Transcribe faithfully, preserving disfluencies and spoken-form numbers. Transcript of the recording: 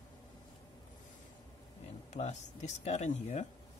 And plus this current here.